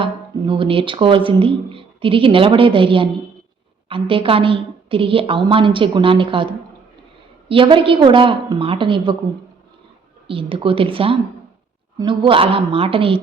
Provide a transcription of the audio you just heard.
నువ్వు నేర్చుకోవాల్సింది తిరిగి నిలబడే ధైర్యాన్ని, అంతేకాని తిరిగి అవమానించే గుణాన్ని కాదు. ఎవరికీ కూడా మాటనివ్వకు. ఎందుకో తెలుసా? నువ్వు అలా మాటని